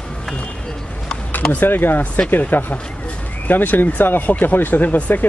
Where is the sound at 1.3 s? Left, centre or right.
Left.